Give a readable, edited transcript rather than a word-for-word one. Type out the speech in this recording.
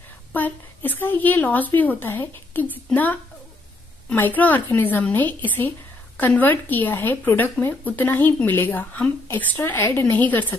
पर इसका ये लॉस भी होता है कि जितना माइक्रो ऑर्गेनिज्म ने इसे कन्वर्ट किया है प्रोडक्ट में उतना ही मिलेगा, हम एक्स्ट्रा ऐड नहीं कर सकते।